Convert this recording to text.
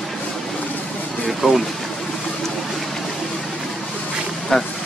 នេះកូន។